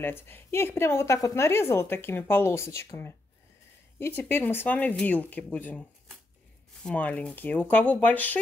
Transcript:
Я их прямо вот так вот нарезала такими полосочками. И теперь мы с вами вилки будем маленькие. У кого большие,